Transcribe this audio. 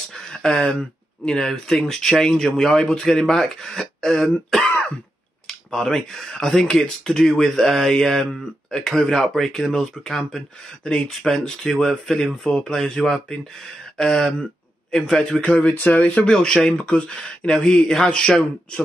You know, things change and we are able to get him back. Pardon me. I think it's to do with a COVID outbreak in the Middlesbrough camp and the need Spence to fill in for players who have been infected with COVID. So it's a real shame because, you know, he has shown some